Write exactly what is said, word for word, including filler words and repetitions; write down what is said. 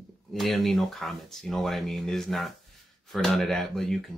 You don't need no comments. You know what I mean? It's not for none of that, but you can